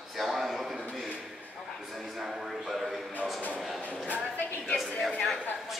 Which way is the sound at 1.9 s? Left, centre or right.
Centre.